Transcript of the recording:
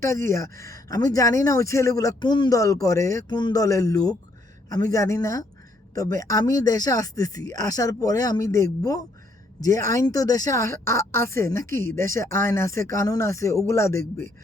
গিয়া আমি জানি না ওই ছেলেগুলা কোন দল করে, কোন দলের লোক আমি জানি না। তবে আমি দেশে আসতেছি, আসার পরে আমি দেখব যে আইন তো দেশে আছে নাকি, দেশে আইন আছে, কানুন আছে, ওগুলা দেখবে।